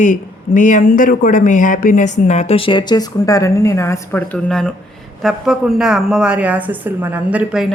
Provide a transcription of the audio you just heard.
మీ అందరూ కూడా మీ హ్యాపీనెస్ నాతో షేర్ చేసుకుంటారని నేను ఆశపడుతున్నాను. తప్పకుండా అమ్మవారి ఆశీస్సులు మనందరిపైన.